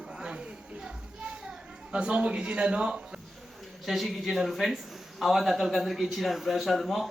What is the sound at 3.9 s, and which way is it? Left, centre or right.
A man's voice, centre.